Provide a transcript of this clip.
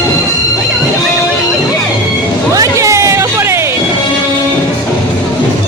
ওই যে ওপরে।